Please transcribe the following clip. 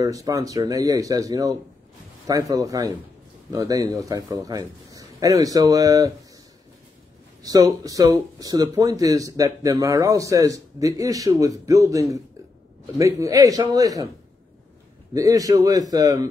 Sponsor in AA says, you know, time for l'chaim. No, then you know, time for l'chaim. Anyway, so the point is that the Maharal says the issue with building, making, hey, Shalom Aleichem. The issue with